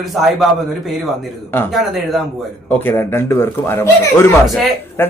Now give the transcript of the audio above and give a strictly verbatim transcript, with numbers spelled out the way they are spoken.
ഒരു സായിബാബ എന്നൊരു പേര് വന്നിരുന്നു. ഞാൻ അത് എഴുതാൻ പോവായിരുന്നു. ഓക്കെ, രണ്ടുപേർക്കും അര മാർക്ക്, ഒരു മാർക്ക്. പക്ഷേ-